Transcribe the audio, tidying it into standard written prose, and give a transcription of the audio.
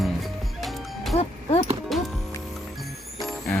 อึ๊บอึ๊บอึ๊บ